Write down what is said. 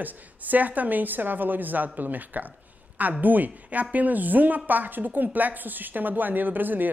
Certamente será valorizado pelo mercado. A DUI é apenas uma parte do complexo sistema aduaneiro brasileiro.